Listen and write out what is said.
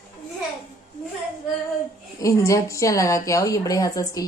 Injection लगा के आओ, ये बड़े हंस हंस के।